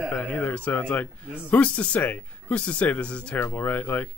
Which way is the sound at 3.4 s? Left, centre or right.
Left.